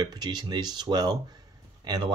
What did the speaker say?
Producing these as well, and the